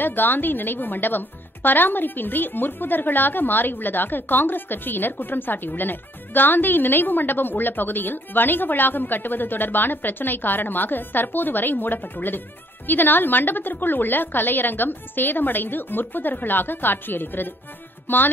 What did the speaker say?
காந்தி நினைவு மண்டபம் பராமரிப்பின்றி முற்புதர்களாக மாறியுள்ளதாக காங்கிரஸ் கட்சியினர் குற்றம் சாட்டியுள்ளனர். காந்தி நினைவு மண்டபம் உள்ள பகுதியில் வணிக வளாகம் கட்டுவது தொடர்பான பிரச்சினை காரணமாக தற்போது வரை மூடப்பட்டுள்ளது. இதனால் மண்டபத்திற்குள் உள்ள கலையரங்கம் சேதமடைந்து முற்புதர்களாக காட்சியளிக்கிறது.